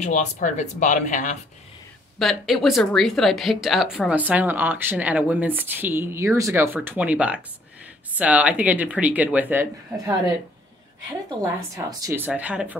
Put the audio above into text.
Lost part of its bottom half. But it was a wreath that I picked up from a silent auction at a women's tea years ago for 20 bucks. So I think I did pretty good with it. I had it the last house too, so I've had it for